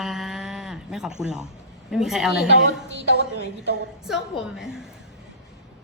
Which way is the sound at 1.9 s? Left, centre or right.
Centre.